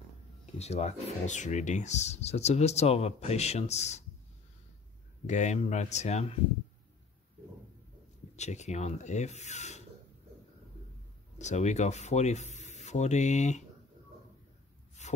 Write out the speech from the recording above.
Gives you like false readings. So it's a bit of a patience game right here. Checking on F. So we got 40, 40,